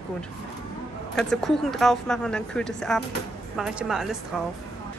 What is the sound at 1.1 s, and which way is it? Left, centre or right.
Speech, centre.